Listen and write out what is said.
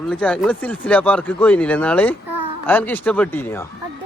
നിങ്ങൾ സിൽസില പാർക്ക് പോയിനില്ലേ നാളെ? അതെനിക്ക് ഇഷ്ടപ്പെട്ടിനിയോ?